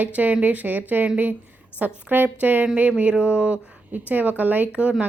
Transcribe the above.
Like చేయండి, share చేయండి, subscribe చేయండి. మీరు ఇచ్చే ఒక లైక్ నాకు.